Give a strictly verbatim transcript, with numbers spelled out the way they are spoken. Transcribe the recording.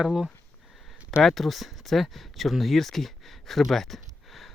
Петрус — це Чорногірський хребет.